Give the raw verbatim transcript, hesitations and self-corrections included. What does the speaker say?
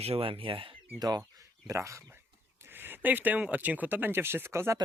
Włożyłem je do Brahmy. No i w tym odcinku to będzie wszystko. Zapraszam.